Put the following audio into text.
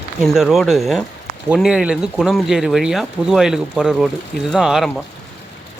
இந்த ரோடு பொன்னேரியிலேருந்து குணமஞ்சேரி வழியாக புதுவாயிலுக்கு போகிற ரோடு. இதுதான் ஆரம்பம்.